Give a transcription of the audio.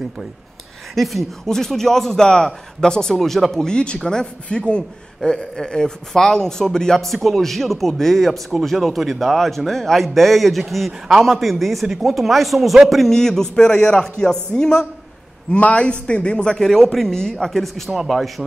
Tempo aí. Enfim, os estudiosos da sociologia da política, né, falam sobre a psicologia do poder, a psicologia da autoridade, né, a ideia de que há uma tendência de quanto mais somos oprimidos pela hierarquia acima, mais tendemos a querer oprimir aqueles que estão abaixo.